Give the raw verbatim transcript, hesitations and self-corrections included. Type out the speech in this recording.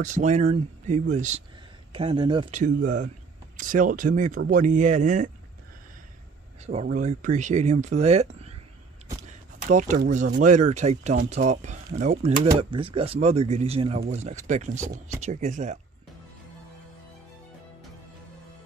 Lantern. He was kind enough to uh, sell it to me for what he had in it. So I really appreciate him for that. I thought there was a letter taped on top and I opened it up, but it's got some other goodies in it I wasn't expecting, so let's check this out.